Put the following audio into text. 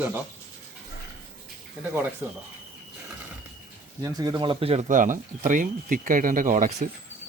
കണ്ടോ, എൻ്റെ കോഡക്സ് കണ്ടോ, ഞാൻ സീഡ് മുളപ്പിച്ചെടുത്തതാണ്. ഇത്രയും തിക്കായിട്ട് എൻ്റെ കോഡക്സ്.